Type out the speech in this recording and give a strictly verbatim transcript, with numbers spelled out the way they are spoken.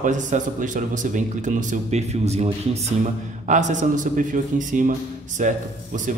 Após acessar sua Play Store, você vem e clica no seu perfilzinho aqui em cima. Acessando o seu perfil aqui em cima, certo? Você